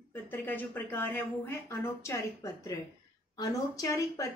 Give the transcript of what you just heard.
पत्र का जो प्रकार है वो है अनौपचारिक पत्र। अनौपचारिक पत्र।